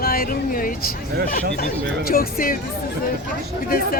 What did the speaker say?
Ayrılmıyor hiç. Evet, şans. Çok sevdi sizi. Bir de sen.